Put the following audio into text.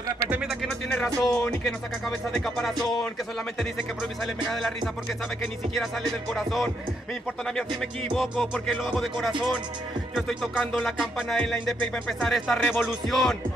Rapper de mierda que no tiene razón y que no saca cabeza de caparazón, que solamente dice que improvisa le mega de la risa porque sabe que ni siquiera sale del corazón. Me importa una mierda si me equivoco porque lo hago de corazón. Yo estoy tocando la campana en la Indepec y va a empezar esta revolución.